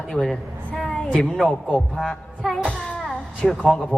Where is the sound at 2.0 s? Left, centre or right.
Centre.